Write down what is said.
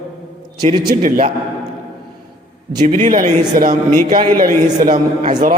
ചിരിച്ചിട്ടില്ല. ജിബ്രീൽ അലൈഹിസ്സലാം, മീകായിൽ അലൈഹിസ്സലാം, അസ്റാ.